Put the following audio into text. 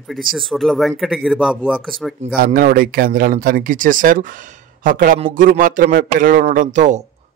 PTC Surla వెంకటగిరిబాబు ఆకస్మికంగా అంగన్వాడీ కేంద్రాలను తనిఖీ చేశారు. అక్కడ ముగ్గురు మాత్రమే పిల్లలు ఉండడంతో